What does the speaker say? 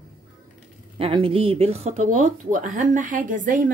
اعمليه بالخطوات، واهم حاجة زي ما.